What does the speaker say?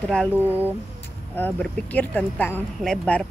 Terlalu berpikir tentang lebar.